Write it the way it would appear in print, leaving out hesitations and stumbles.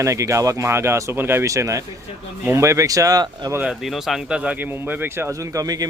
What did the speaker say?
नाही की गावात महागा असो पण काय विषय नाही. मुंबईपेक्षा हे बघा, दिनो सांगता जा की मुंबईपेक्षा अजून कमी.